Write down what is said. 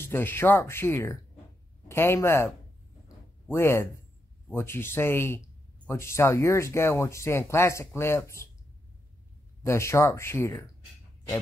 The Sharpshooter came up with what you see, what you saw years ago, what you see in classic clips, the Sharpshooter.